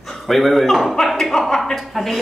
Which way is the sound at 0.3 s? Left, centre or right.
Centre.